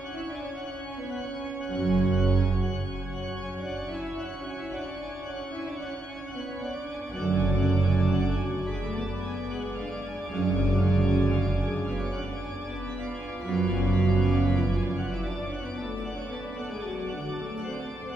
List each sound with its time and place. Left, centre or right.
1.7 s organ: centre
7.2 s organ: centre
7.7 s music: centre
10.3 s music: centre
11.7 s music: centre
13.5 s organ: centre